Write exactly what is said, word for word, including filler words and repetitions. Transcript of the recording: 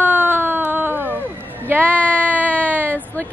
Yes, look.